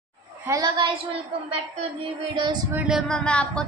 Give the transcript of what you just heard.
Hello guys, welcome back to new video. इस video में मैं आपको